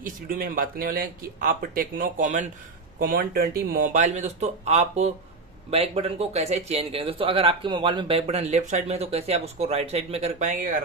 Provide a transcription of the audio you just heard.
इस वीडियो में हम बात करने वाले हैं कि आप techno Camon 20 mobile में दोस्तों आप बैक बटन को कैसे चेंज करें। दोस्तों अगर आपके मोबाइल में back button left side में है तो कैसे आप उसको राइट साइड में कर पाएंगे, अगर